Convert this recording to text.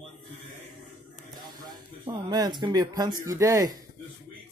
Oh man, it's going to be a Penske day.